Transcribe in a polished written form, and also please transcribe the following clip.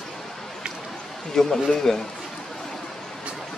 យំអត់លឺហ៎។